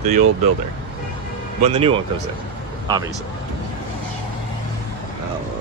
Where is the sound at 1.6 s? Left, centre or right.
Centre.